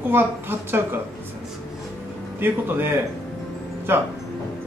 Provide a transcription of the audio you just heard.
こが立っちゃうからですよね。っていうことで、じゃあ。